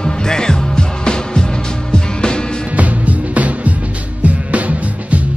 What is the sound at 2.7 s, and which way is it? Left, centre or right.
Music, right.